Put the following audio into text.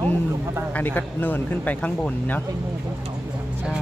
อันนี้ก็เนินขึ้นไปข้างบนเนาะ เป็นเนินเป็นเขาอยู่แล้ว ใช่